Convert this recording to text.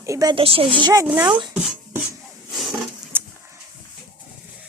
I będę się żegnał.